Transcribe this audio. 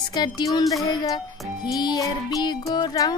इसका ट्यून रहेगा here we go round.